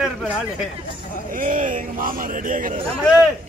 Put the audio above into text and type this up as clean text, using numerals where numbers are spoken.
எங்க மாமா ரெடியா இருக்கிறாரு.